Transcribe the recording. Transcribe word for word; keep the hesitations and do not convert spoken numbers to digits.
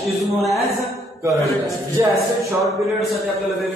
Is known as current asset. J asset short period साठी आपल्याला.